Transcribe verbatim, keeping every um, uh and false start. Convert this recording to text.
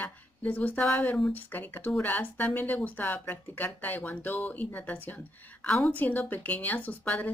Les gustaba ver muchas caricaturas, también le gustaba practicar taekwondo y natación. Aún siendo pequeña, sus padres